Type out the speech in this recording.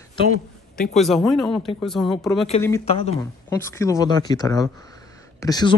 Então, tem coisa ruim? Não, não tem coisa ruim. O problema é que é limitado, mano. Quantos quilos eu vou dar aqui, tá ligado? Preciso